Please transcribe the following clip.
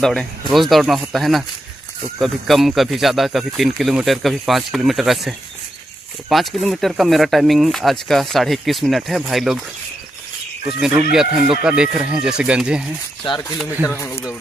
दौड़े, रोज़ दौड़ना होता है ना, तो कभी कम कभी ज़्यादा, कभी 3 किलोमीटर कभी 5 किलोमीटर ऐसे। तो 5 किलोमीटर का मेरा टाइमिंग आज का 21.5 मिनट है। भाई लोग कुछ दिन रुक गया था इन लोग का, देख रहे हैं जैसे गंजे हैं। 4 किलोमीटर हम लोग दौड़े।